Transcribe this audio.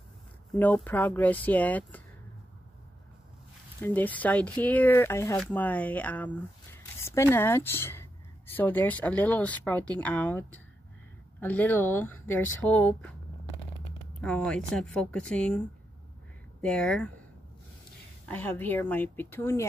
No progress yet. And this side here, I have my spinach. So there's a little sprouting out. A little, there's hope. Oh, it's not focusing there. I have here my petunia.